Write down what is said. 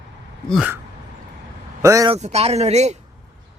เฮ้ย ลองสตาร์ทให้หน่อยดิ